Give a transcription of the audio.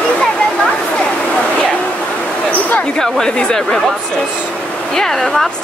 These are Red Lobster. Yeah. You got one of these at Red Lobster? Yeah, they're lobster.